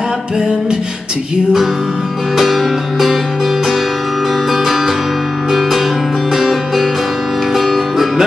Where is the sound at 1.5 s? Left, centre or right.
Centre.